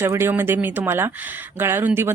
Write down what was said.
व्हिडिओमध्ये मी तुम्हाला गळा रुंदी.